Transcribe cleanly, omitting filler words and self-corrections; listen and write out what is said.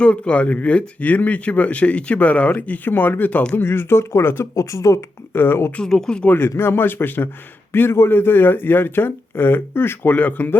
4 galibiyet, 22 2 beraberlik, 2 mağlubiyet aldım. 104 gol atıp 34 39 gol yedim. Yani maç başına bir gol yerken 3 gol yakında.